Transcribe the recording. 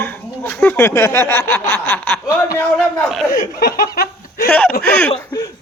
เอ้ย แมวแล้ว แมว